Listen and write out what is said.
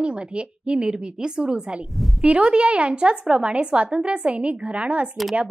मध्ये ही निर्मिती सुरू झाली. फिरोदिया यांच्याच प्रमाणे स्वातंत्र्य सैनिक घराणं असलेल्या.